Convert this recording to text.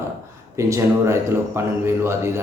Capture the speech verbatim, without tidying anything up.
పింఛను, రైతులకు పన్నెండు వేలు, అది ఇది.